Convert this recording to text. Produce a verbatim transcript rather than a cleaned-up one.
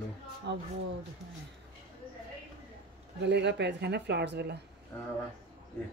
अब वो दिखाएं गले का पैच दिखाना फ्लावर्स वाला। हाँ, ये।